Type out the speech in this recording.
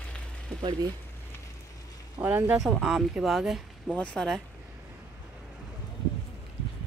ऊपर भी है। और अंदर सब आम के बाग है, बहुत सारा है।